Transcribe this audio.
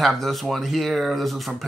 Have this one here. This is from